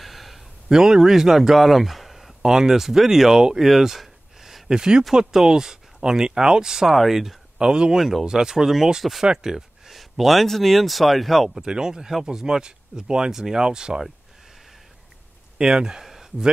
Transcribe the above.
The only reason I've got them on this video is if you put those on the outside of the windows, that's where they're most effective. Blinds on the inside help, but they don't help as much as blinds on the outside. And they